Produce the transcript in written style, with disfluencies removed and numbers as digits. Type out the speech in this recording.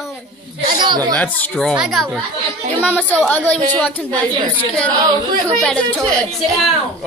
I got one. That's strong. I got one. Your mama's so ugly when she walked in the bathroom, she could poop out of the toilet. Sit down.